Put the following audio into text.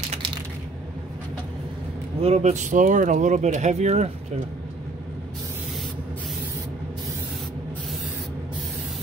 A little bit slower and a little bit heavier to.